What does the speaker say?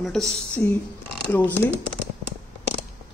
Let us see closely.